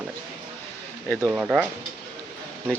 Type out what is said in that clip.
এই দোলনাটা।